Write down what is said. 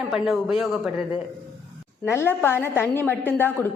பண்ண உபயோகப்படுறது. நல்ல பானை தண்ணி மட்டும்தான் கொடுக்கும்.